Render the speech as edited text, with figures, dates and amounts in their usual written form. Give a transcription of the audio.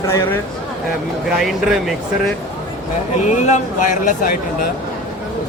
Dryer, grinder, mixer എല്ലാം wireless ആയിട്ടുണ്ട്.